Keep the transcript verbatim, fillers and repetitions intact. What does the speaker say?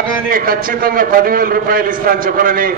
కానీ ఖచ్చితంగా పదివేల రూపాయలు ఇస్తా అని చెప్పనని.